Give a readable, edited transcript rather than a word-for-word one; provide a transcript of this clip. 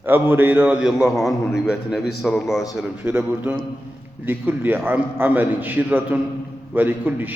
Ebu Hureyre radıyallahu anh'ın rivayeti Nebi sallallahu aleyhi ve sellem şöyle buyurdu. لِكُلِّ amelin şirretun ve likulli.